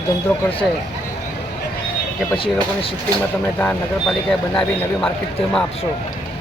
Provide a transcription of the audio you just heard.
ધંધો કરશે કે પછી એ લોકોની શિફ્ટિંગમાં તમે ત્યાં નગરપાલિકાએ બનાવી નવી માર્કેટ તેમાં આપશો?